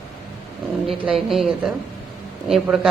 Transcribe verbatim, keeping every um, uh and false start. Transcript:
ఇట్లా అయినాయి కదా ఇప్పుడు.